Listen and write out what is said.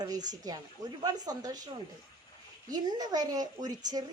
പ്രവേശിക്കുകയാണ്. ഒരുപാട് സന്തോഷമുണ്ട്. ഇന്ന് വരെ ഒരു ചെറിയ